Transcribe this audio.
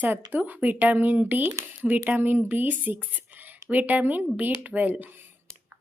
ಸತು, vitamin D, vitamin B6, vitamin B12.